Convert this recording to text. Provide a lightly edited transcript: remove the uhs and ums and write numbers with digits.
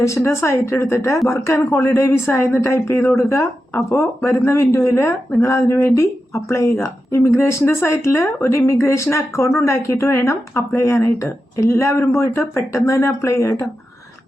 ഇമിഗ്രേഷന്റെ site എടുത്തിട്ട് work and holiday visa എന്ന് type ചെയ്ത് കൊടുക്കുക. അപ്പോൾ വരുന്ന വിൻഡോയിൽ നിങ്ങൾ അതിനുവേണ്ടി അപ്ലൈ ചെയ്യുക. ഇമിഗ്രേഷന്റെ സൈറ്റിൽ ഒരു ഇമിഗ്രേഷൻ അക്കൗണ്ട് ഉണ്ടാക്കിയിട്ട് വേണം അപ്ലൈ ചെയ്യാനായിട്ട്. എല്ലാവരും പോയിട്ട് പെട്ടെന്ന് തന്നെ അപ്ലൈ ചെയ്യുക കേട്ടോ.